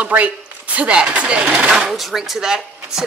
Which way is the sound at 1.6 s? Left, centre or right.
Centre.